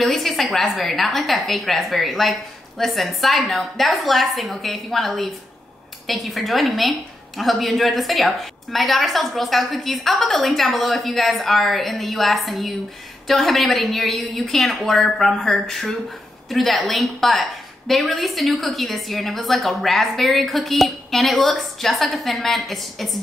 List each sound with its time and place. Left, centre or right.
0.0 s a woman's voice: centre